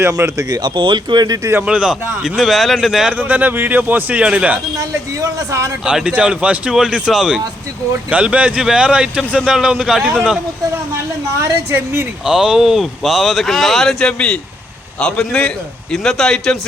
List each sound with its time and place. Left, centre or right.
0.3 s speech: right
1.6 s speech: centre
3.1 s speech: right
4.8 s speech: right
5.8 s speech: centre
8.1 s speech: centre
12.2 s speech: centre
14.1 s a man's voice: centre